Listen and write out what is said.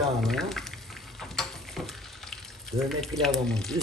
Yağını dövme pilavımın.